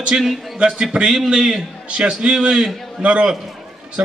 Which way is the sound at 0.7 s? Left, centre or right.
Centre.